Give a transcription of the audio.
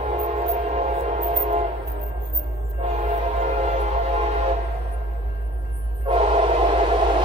(no speech)